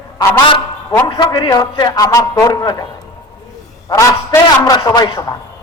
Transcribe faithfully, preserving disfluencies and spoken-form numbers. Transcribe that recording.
আমার বংশগিরি হচ্ছে আমার ধর্মীয় জায়গায়, রাষ্ট্রে আমরা সবাই সমান।